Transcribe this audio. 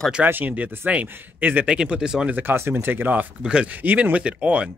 Kardashian did the same, is that they can put this on as a costume and take it off, because even with it on,